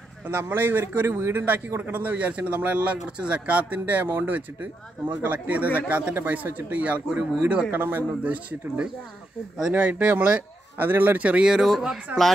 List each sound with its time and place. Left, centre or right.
0.3 s speech: right
10.8 s speech: right; by 12.0 s centre